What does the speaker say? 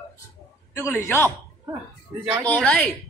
Đừng có lý do. Lý do Bộ đây.